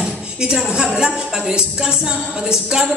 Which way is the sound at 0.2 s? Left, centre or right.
Centre.